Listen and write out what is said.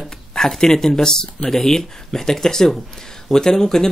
حاجتين اتنين بس مجاهيل محتاج تحسبهم، وبالتالي ممكن.